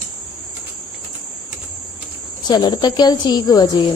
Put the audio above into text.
ചിലയിടത്തൊക്കെ അത് ചീകുക ചെയ്യുന്നത്.